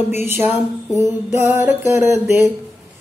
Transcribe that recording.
भी श्याम उद्धार कर दे।